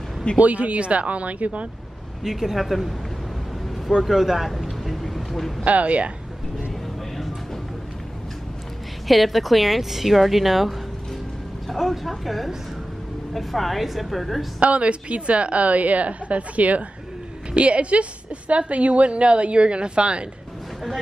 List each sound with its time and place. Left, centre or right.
0.4 s a woman's voice: right
2.2 s speech: centre
4.0 s speech: centre
5.7 s a woman's voice: right
9.0 s speech: centre
14.6 s a woman's voice: right
17.5 s a woman's voice: right